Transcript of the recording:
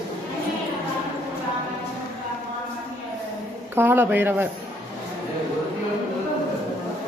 கால பைரவர்.